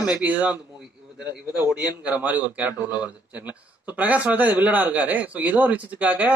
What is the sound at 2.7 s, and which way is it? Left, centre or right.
Speech, left.